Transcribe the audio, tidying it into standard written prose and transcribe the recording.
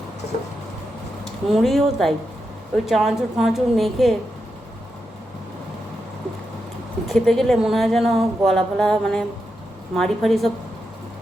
মুড়িও তাই, ওই চানাচুর ফানাচুর মেখে খেতে গেলে মনে হয় যেন গলা ফলা মানে মাড়ি ফাড়ি সব।